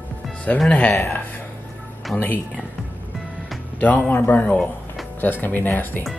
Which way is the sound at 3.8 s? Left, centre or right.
Left.